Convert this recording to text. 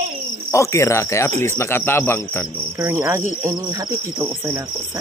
Okay ra kay at least nakatabang ta, no. Pero ni agi ini hapit jud tong usa nako sa.